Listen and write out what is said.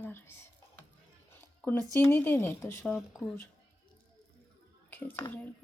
কোনো চিনি দিই নেই তো, সব গুড়, খেজুরের।